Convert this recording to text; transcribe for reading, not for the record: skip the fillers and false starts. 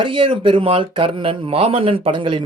பரியேறும் பெருமாள், கர்ணன், மாமன்னன் படங்களின்.